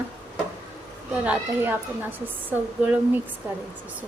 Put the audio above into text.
तर आता हे आपण असं सगळं मिक्स करायचं.